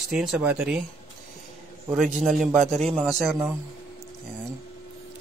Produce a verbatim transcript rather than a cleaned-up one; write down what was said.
Sa battery. Original yung battery mga sir, no? Ayan.